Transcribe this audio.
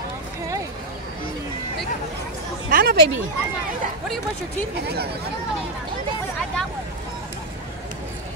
Okay. Mama, baby. What do you brush your teeth with? I got one.